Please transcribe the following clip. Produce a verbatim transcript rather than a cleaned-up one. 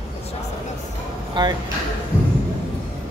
Let's try some of this. All right.